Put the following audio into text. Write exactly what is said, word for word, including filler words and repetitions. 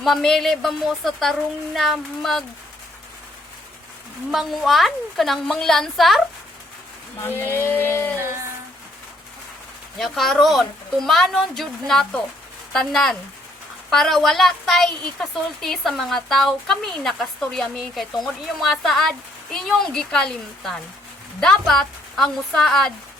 Mamili ba mo sa tarong na mag manguan kanang manglansar? Yes. Nya karon, tumanon jud nato tanan para wala tay ikasulti sa mga tao kami nakastorya mi kay tungod inyong mga saad inyong gikalimtan. Dapat ang musaad.